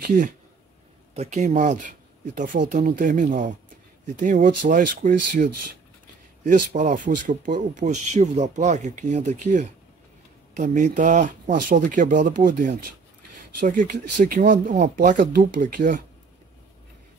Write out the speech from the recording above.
Aqui tá queimado e tá faltando um terminal. E tem outros lá escurecidos. Esse parafuso, que é o positivo da placa, que entra aqui, também tá com a solda quebrada por dentro. Só que isso aqui é uma placa dupla aqui, ó.